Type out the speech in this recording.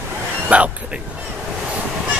Balcony.